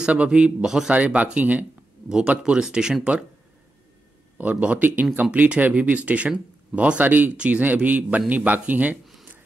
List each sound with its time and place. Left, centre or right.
0.0 s speech: centre
0.9 s speech: right
4.4 s speech: right